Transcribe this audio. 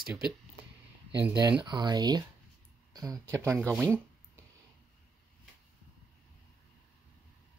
Stupid. And then I kept on going.